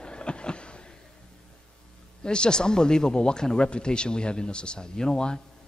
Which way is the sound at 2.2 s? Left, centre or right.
Centre.